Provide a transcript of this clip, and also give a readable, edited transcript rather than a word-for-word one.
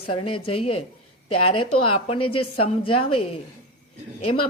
શરણે જઈએ ત્યારે તો આપણને જે સમજાવે એમાં.